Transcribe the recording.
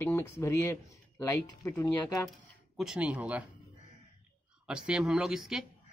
Mix भरिए, light petunia का, कुछ नहीं होगा। और सेम हम लोग इसके